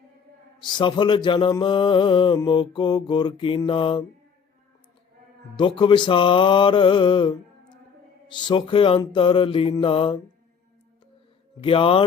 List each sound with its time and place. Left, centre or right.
0.6 s mantra: centre
5.5 s mantra: centre
11.6 s mantra: left